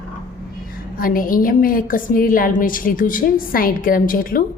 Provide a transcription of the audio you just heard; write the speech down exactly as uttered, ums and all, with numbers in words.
અને અહીંયા મેં કશ્મીરી લાલ મિર્ચ લીધું છે સાઠ ગ્રામ જેટલું.